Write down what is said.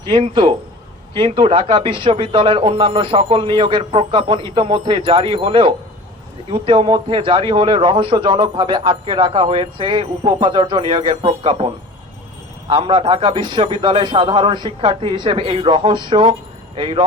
কিন্তু ঢাকা বিশ্ববিদ্যালয়ের অন্যান্য সকল নিয়োগের প্রজ্ঞাপন ইতোমধ্যে জারি হলেও রহস্যজনকভাবে আটকে রাখা হয়েছে উপ উপাচার্য নিয়োগের প্রজ্ঞাপন। আমরা ঢাকা বিশ্ববিদ্যালয়ের সাধারণ শিক্ষার্থী হিসেবে এই রহস্য।